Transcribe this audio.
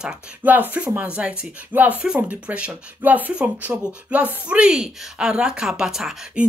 You are free from anxiety. You are free from depression. You are free from trouble. You are free. Arakabata. In